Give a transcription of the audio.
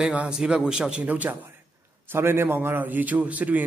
ကဈေးဘက်ကိုရှောက်ချင်းလုပ်ကြပါတယ်။စားပလင်းနဲ့မောင်ကတော့ရေချိုးစစ်တူရင်။